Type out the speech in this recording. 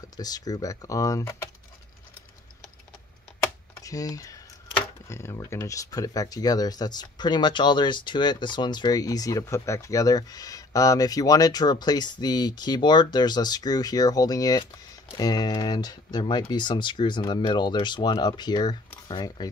Put this screw back on. Okay, and we're gonna just put it back together. That's pretty much all there is to it. This one's very easy to put back together. If you wanted to replace the keyboard, there's a screw here holding it, and there might be some screws in the middle. There's one up here, right